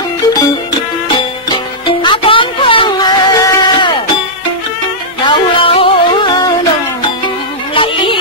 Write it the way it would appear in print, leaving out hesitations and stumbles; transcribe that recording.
Con thương lâu lâu lừng lẫy.